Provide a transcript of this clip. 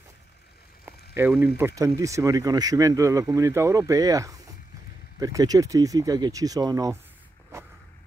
È un importantissimo riconoscimento della Comunità Europea perché certifica che ci sono